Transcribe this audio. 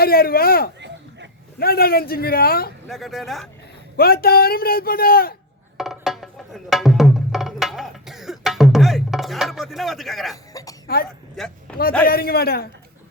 யாருவா? என்னடா நினைச்சுங்கிறா? என்ன கேட்டேனா? கோத்தா வர முடியாது பண்ணு. ஏய், யார பத்தினா வந்து கேக்குற? கோத்தா இறங்கி மாட்டேன்.